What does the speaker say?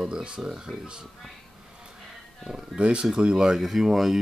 Basically, like if you want to